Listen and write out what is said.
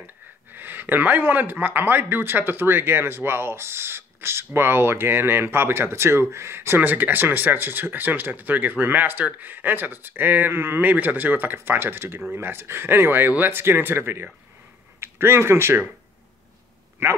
And I might do chapter 3 again as well. Well, again, and probably chapter 2 as soon as chapter 3 gets remastered, and maybe chapter 2 if I can find chapter 2 getting remastered. Anyway, let's get into the video. Dreams Come True. Not